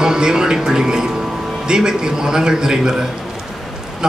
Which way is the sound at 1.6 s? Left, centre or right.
Centre.